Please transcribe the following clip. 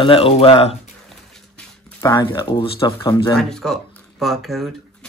A little bag that all the stuff comes in. And it's got barcode.